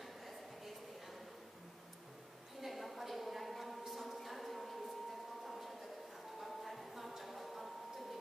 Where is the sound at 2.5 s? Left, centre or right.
Centre.